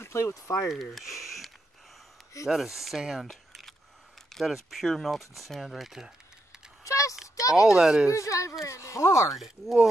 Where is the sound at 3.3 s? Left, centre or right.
Centre.